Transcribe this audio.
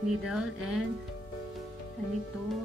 Needle and ganito.